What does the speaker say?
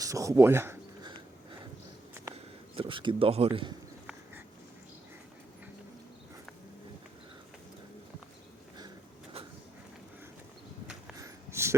Суховоля. Трошки догори.